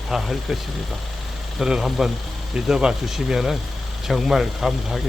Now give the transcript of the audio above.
다 할 것입니다. 저를 한번 믿어봐 주시면은 정말 감사하겠습니다.